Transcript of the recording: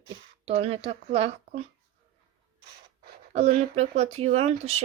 І то не так легко. Але, наприклад, Ювентус.